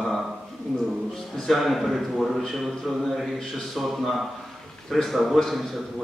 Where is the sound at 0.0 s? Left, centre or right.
Centre.